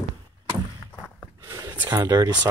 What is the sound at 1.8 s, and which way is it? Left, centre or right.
Speech, right.